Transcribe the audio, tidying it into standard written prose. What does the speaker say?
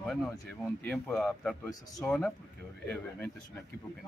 Bueno, llevó un tiempo de adaptar toda esa zona, porque obviamente es un equipo que